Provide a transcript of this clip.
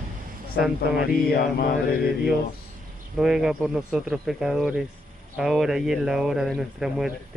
Santa María, Madre de Dios, ruega por nosotros pecadores, ahora y en la hora de nuestra muerte.